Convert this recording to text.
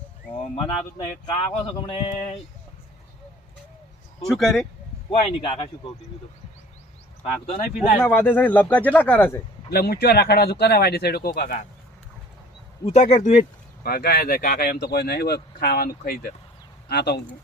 ઓ, મને આ તો નહીં કાકો છો કમણે. શું કરે? કોઈ નહીં કાકા, શું કહું બીજું તો ભાગતો નહીં પીલા. કોકના વાદે છે લપકા કેટલા કરે છે? એટલે હું ચો રખડા છું કરે વાડી સાઈડ કો કાકા. ઉતા કર તું હેઠ. ભગાય જાય કાકા, એમ તો કોઈ નહીં હોય ખાવાનું ખાઈ જાય આ તો.